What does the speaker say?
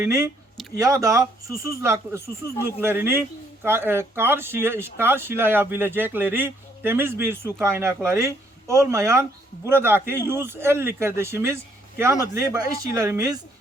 Ya da susuzluklarını karşılayabilecekleri temiz bir su kaynakları olmayan buradaki 150 kardeşimiz, kıyametli ve işçilerimiz.